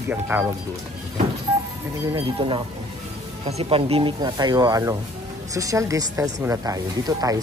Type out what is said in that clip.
Ang tawag doon. Pero yun, nandito na ako. Kasi pandemic nga tayo, ano, social distance muna tayo. Dito tayo.